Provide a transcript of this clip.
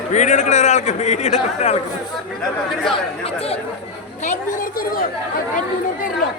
Video എടുക്കണ ഒരാൾക്ക്, video എടുക്കുന്ന ഒരാൾക്ക്. കൺവീനർക്ക്.